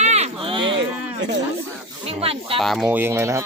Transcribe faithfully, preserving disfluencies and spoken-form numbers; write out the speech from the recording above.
ตาโมเองเลยนะครับ